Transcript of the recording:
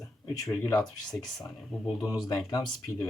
3,68 saniye. Bu bulduğumuz denklem speed'i.